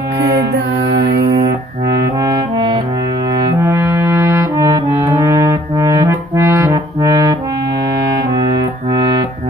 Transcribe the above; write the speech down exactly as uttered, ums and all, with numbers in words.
सुखदाई।